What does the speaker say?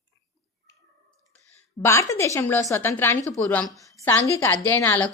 భారతదేశంలో స్వతంత్రానికి పూర్వం సాంఘిక అధ్యయనాలకు